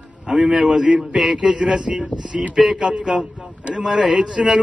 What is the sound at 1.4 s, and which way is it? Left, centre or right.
Speech, centre.